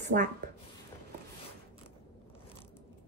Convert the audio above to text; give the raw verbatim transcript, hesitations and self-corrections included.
Slap.